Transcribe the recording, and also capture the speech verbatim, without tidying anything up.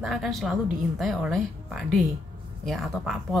Kita akan selalu diintai oleh Pak D ya atau Pak Pol.